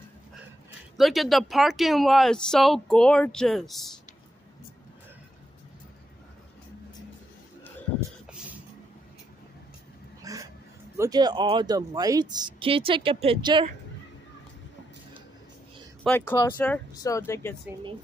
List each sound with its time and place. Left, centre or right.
0.9 s speech: centre
10.2 s a sound: centre
11.0 s speech: centre
16.0 s speech: centre